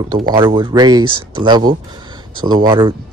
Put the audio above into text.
The water would raise the level, so the water